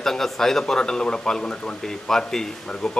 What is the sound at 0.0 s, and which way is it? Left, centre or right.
Speech, centre.